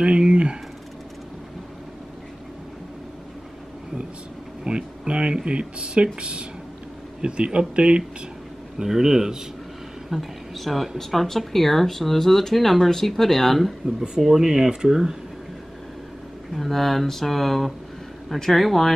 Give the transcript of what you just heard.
Ding. That's 0.986. Hit the update. There it is. Okay, so it starts up here. So those are the two numbers he put in. The before and the after. And then, so our cherry wine.